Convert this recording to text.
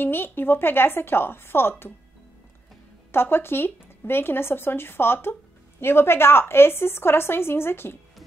E vou pegar essa aqui, ó, foto. Toco aqui, venho aqui nessa opção de foto e eu vou pegar, ó, esses coraçõezinhos aqui.